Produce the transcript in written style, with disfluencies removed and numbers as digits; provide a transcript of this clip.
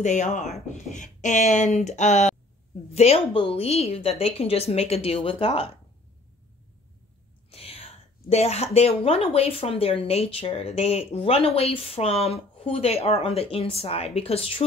They are. And they'll believe that they can just make a deal with God. They run away from their nature. They run away from who they are on the inside, because